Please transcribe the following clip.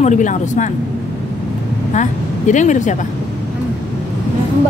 Mau dibilang Rusman? Hah? Jadi yang mirip siapa? Mbak.